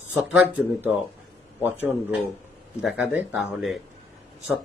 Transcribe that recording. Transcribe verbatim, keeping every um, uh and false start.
ছত্রাকজনিত পচন রোগ দেখা দেয়, তাহলে।